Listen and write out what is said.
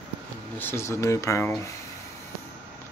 And this is the new panel.